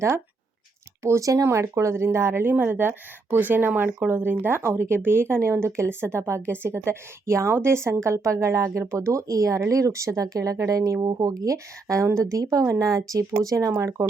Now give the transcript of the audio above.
ಪೂಜೆನ ಮಾಡ್ಕೊಳ್ಳೋದ್ರಿಂದ, ಅರಳಿ ಮರದ ಪೂಜೆನ ಮಾಡ್ಕೊಳ್ಳೋದ್ರಿಂದ ಅವರಿಗೆ ಬೇಗನೆ ಒಂದು ಕೆಲಸದ ಭಾಗ್ಯ ಸಿಗುತ್ತೆ. ಯಾವುದೇ ಸಂಕಲ್ಪಗಳಾಗಿರ್ಬೋದು, ಈ ಅರಳಿ ವೃಕ್ಷದ ಕೆಳಗಡೆ ನೀವು ಹೋಗಿ ಒಂದು ದೀಪವನ್ನು ಹಚ್ಚಿ ಪೂಜೆನ ಮಾಡ್ಕೊಂಡು.